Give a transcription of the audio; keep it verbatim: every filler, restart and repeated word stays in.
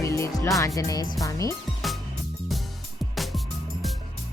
విలేజ్లో ఆంజనేయ స్వామి.